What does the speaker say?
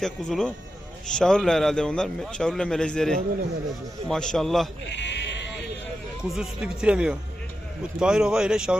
Tek kuzulu. Şahurla herhalde onlar. Şahurla melezleri. Öyle melezi. Maşallah. Kuzu sütü bitiremiyor. Bu Tahirova ile Şahurla.